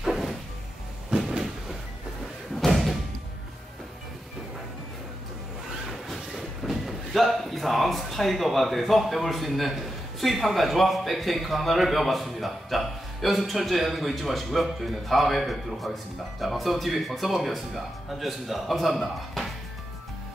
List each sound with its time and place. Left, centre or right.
1.1 s cupboard open or close: right
2.5 s thump: centre
6.0 s a man's voice: centre
19.4 s music: centre